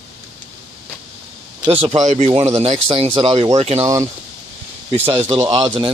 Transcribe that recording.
This will probably be one of the next things that I'll be working on, besides little odds and